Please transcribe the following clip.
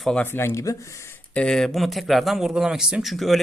Falan filan gibi. Bunu tekrardan vurgulamak istiyorum. Çünkü öyle.